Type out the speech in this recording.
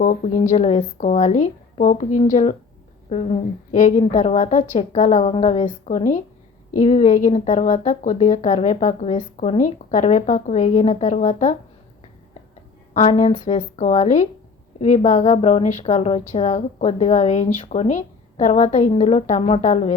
పోపు గింజలు వేసుకోవాలి. పోపు గింజలు వేగిన తర్వాత చెక్క లవంగా వేసుకొని, ఇవి వేగిన తర్వాత కొద్దిగా కరివేపాకు వేసుకొని, కరివేపాకు వేగిన తర్వాత ఆనియన్స్ వేసుకోవాలి. ఇవి బాగా బ్రౌనిష్ కలర్ వచ్చేదాకా కొద్దిగా వేయించుకొని తర్వాత ఇందులో టమోటాలు.